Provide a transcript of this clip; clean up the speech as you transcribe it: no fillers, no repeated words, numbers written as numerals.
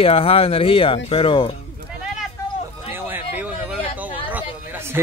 Ajá, energía, pero... Lo poníamos en vivo y me acuerdo que todo borroso, mira.